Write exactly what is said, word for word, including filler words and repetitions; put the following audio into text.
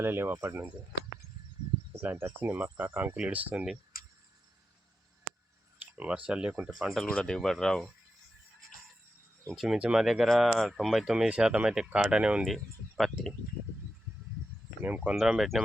లేవు అప్పటి నుంచి. ఇట్లా అయితే వచ్చింది మక్క, కంకులు ఇడుస్తుంది. వర్షాలు లేకుంటే పంటలు కూడా దిగుబడి రావు. ఇంచుమించు మా దగ్గర తొంభై తొమ్మిది శాతం అయితే కాటనే ఉంది పత్తి. మేము కొందరం పెట్టినాం.